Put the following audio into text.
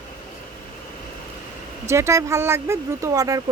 যেটাই ভাল লাগবে দ্রুত অর্ডার।